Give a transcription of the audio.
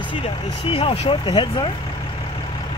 See that? You see how short the heads are?